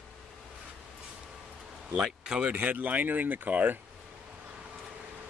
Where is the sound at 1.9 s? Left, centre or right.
Centre.